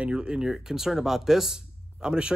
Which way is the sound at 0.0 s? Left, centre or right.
Centre.